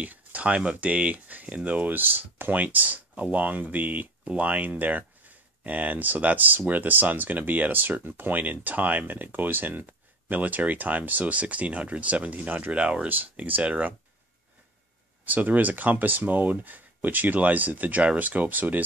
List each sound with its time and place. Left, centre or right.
0.0 s speech: right
13.1 s speech: right
15.2 s speech: right